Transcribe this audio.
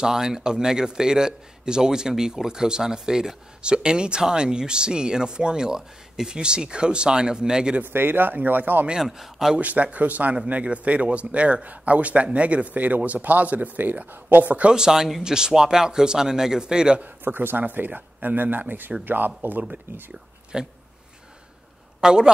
Sine of negative theta is always going to be equal to cosine of theta. So anytime you see in a formula, if you see cosine of negative theta and you're like, oh man, I wish that cosine of negative theta wasn't there. I wish that negative theta was a positive theta. Well, for cosine, you can just swap out cosine of negative theta for cosine of theta, and then that makes your job a little bit easier. Okay? All right, what about